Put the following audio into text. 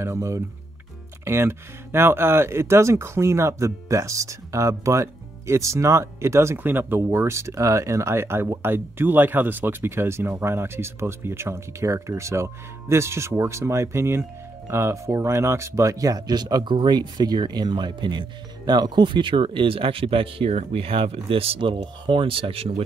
Mode. And now it doesn't clean up the best, but it doesn't clean up the worst. And I do like how this looks because, you know, Rhinox, he's supposed to be a chunky character, so this just works in my opinion for Rhinox. But yeah, just a great figure in my opinion. Now, a cool feature is actually back here. We have this little horn section, which